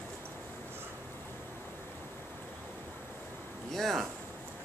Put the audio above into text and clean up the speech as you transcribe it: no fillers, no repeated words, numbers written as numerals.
Yeah.